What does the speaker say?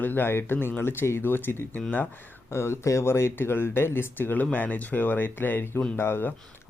ായിട്ട് നിങ്ങൾ ചെയ്തു വച്ചിരിക്കുന്ന ഫേവറേറ്റുകളുടെ ലിസ്റ്റുകൾ മാനേജ് ഫേവറേറ്റിലായിരിക്കും ഉണ്ടാവുക.